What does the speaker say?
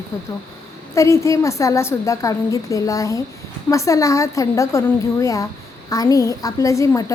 होतो. तर इथे मसालासुद्धा काढून घेतलेला आहे. मसाला हा थंड करून घेऊया आणि आपलं जे मटण.